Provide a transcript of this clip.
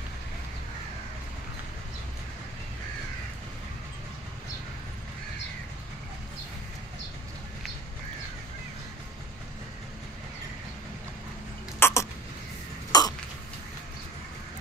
(no speech)